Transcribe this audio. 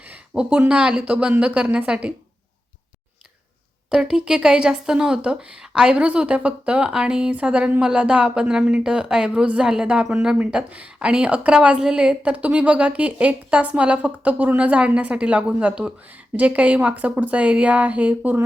मग पुन्हा आली तो बंद करण्यासाठी. तर ठीक आहे, काही जास्त नव्हतं, आयब्रोज होत्या फक्त. आणि साधारण मला 10-15 मिनिटं आयब्रोज झाल्या 10-15 मिनिटात आणि 11 वाजलेले. तर तुम्ही बघा की 1 तास मला फक्त पूर्ण झाडण्यासाठी लागून जातो. जे काही मागचा पुढचा एरिया आहे पूर्ण.